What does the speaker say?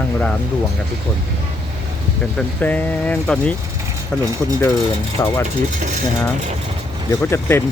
งร้านรวงกันทุกคน เป็นตอนนี้ถนนคนเดินเสาร์อาทิตย์นะฮะ เดี๋ยวก็จะเต็ม